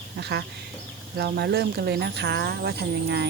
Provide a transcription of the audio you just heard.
นะคะ เรามาเริ่มกันเลยนะคะว่าทำยังไง